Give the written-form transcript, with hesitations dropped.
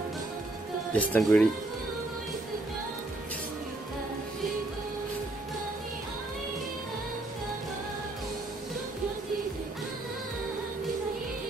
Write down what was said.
Just don't greedy.